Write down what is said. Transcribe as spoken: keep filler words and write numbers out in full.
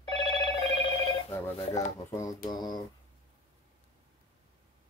Sorry about that, guys. My phone's going off.